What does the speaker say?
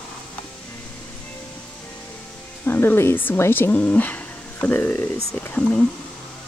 My lily's waiting for those. They're coming.